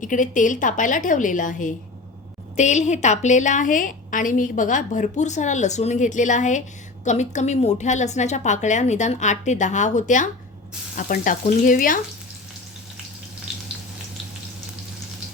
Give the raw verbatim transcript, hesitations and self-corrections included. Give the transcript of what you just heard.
इकडे तेल तापायला ठेवलेलं आहे. तेल हे तापलेलं आहे आणि मी बघा भरपूर सारा लसूण घेतलेला आहे. कमीत कमी मोठ्या लसणाच्या पाकळ्या निदान आठ ते दहा होत्या, आपण टाकून घेऊया.